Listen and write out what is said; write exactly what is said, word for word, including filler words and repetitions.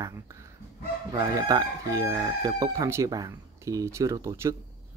Và hiện tại thì việc bốc thăm chia bảng thì chưa được tổ chức.